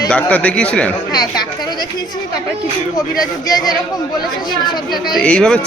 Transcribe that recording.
Doctor দেখিয়েছিলেন? হ্যাঁ, ডাক্তারও দেখিয়েছি, তারপরে কিছু কবিরাজ যে যেরকম বলেছে সেসব জায়গায়। এইভাবে।